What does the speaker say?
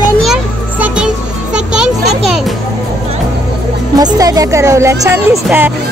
Year, second, second, second. मस्त आहे त्या करवल्या, छान दिसत आहे.